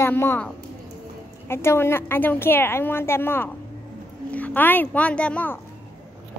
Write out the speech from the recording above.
Them all. I don't care. I want them all. I want them all.